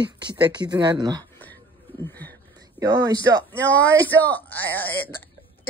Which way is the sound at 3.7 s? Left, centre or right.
Centre.